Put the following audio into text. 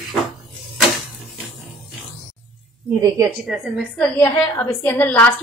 ये देखिए अच्छी तरह से मिक्स कर लिया है। अब इसके अंदर लास्ट